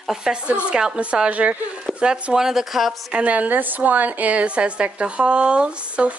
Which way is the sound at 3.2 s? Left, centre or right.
Right.